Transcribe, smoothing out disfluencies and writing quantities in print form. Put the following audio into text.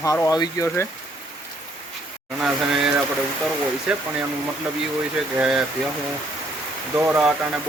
સારો આવી ગયો છે. ઘણા સમયે આપણે ઉતરવો હોય છે, પણ એનો મતલબ એ હોય છે કે ભેહું દોરા અટાણે.